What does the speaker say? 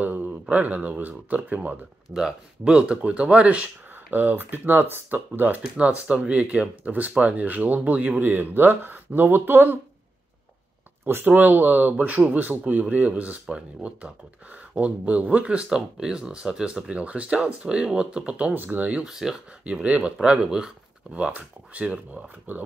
Правильно она вызвала? Торквемада, да. Был такой товарищ, в 15 веке в Испании жил, он был евреем, да, но вот он устроил большую высылку евреев из Испании, вот так вот. Он был выкрестом и, соответственно, принял христианство, и вот потом сгноил всех евреев, отправив их в Африку, в Северную Африку. Да.